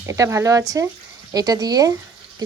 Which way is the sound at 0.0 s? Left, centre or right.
Centre.